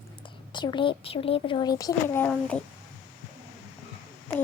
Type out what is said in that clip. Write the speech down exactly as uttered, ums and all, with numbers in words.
ဖြူလေးဖြူလေးဘယ်လိုတွေဖြစ်နေလဲမသိ။